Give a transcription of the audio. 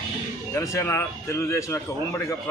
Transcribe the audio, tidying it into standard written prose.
జనసేన తెలుగుదేశం యొక్క ఉమ్మడిగా.